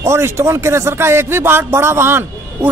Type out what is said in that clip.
और stone crusher का एक भी बड़ा वाहन।